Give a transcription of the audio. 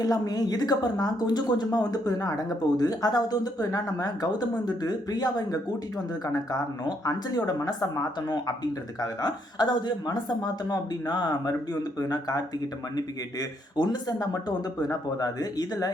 எல்லாமே இதுக்கப்புறம் தான் கொஞ்சம் கொஞ்சமா வந்து பார்த்தீங்கன்னா அடங்க போகுது. அதாவது வந்து பார்த்தீங்கன்னா நம்ம கௌதம் வந்துட்டு பிரியாவை இங்க கூட்டிட்டு வந்ததுக்கான காரணம் அஞ்சலியோட மனசை மாத்தணும் அப்படின்றதுக்காக தான். அதாவது மனசை மாத்தணும் அப்படின்னா மறுபடியும் வந்து பார்த்தீங்கன்னா கார்த்திகிட்ட மன்னிப்பு கேட்டு ஒன்று சேர்ந்தா மட்டும் வந்து பார்த்தீங்கன்னா போதாது. இதுல